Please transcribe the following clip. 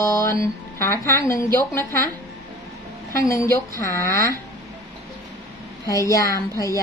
อนขาข้างหนึ่งยกนะคะ ข้างหนึ่งยกขา พยายาม